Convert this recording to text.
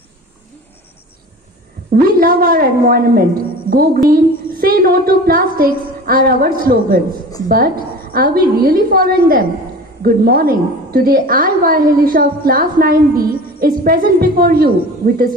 We love our environment. Go green, say no to plastics are our slogans. But are we really following them? Good morning. Today I, Helisha of Class 9B, is present before you with a